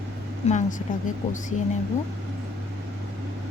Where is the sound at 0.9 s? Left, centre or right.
Left.